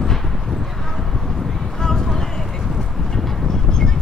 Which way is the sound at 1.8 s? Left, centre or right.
Centre.